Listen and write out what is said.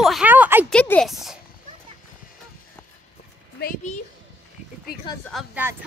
How I did this? Maybe it's because of that.